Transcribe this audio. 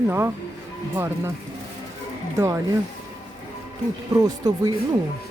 Ціна гарна. Далі. Тут просто ви, ну,